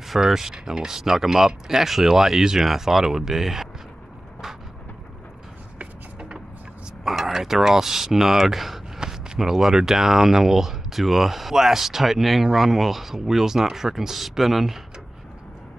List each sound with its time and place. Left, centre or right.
0.1 s speech: centre
5.8 s music: right
7.1 s speech: centre